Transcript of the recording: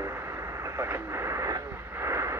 If I can.